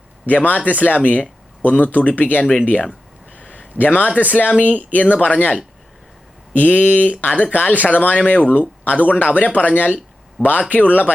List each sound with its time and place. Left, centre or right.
0.3 s speech: left
3.3 s a sound: left
3.8 s speech: left